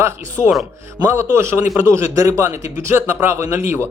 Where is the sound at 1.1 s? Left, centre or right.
Right.